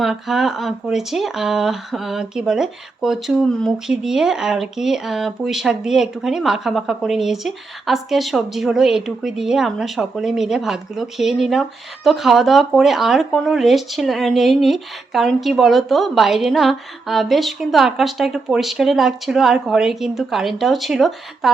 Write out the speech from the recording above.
মাখা করেছি, কি বলে কচু মুখি দিয়ে আর কি পুঁই শাক দিয়ে একটুখানি মাখা মাখা করে নিয়েছি। আজকের সবজি হলো এটুকুই দিয়ে আমরা সকলে মিলে ভাতগুলো খেয়ে নিলাম। তো খাওয়া দাওয়া করে আর কোনো রেস্ট ছিল নেইনি, কারণ কি বলো তো বাইরে না বেশ কিন্তু আকাশটা একটু পরিষ্কারই লাগছিলো আর ঘরের কিন্তু কারেন্টটাও ছিল।